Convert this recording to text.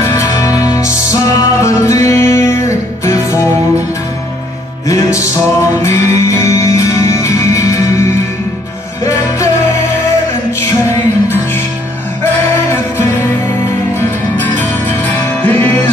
Saw the deer before it saw me. It didn't change anything.